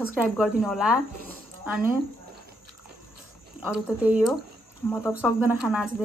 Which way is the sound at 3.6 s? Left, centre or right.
Centre.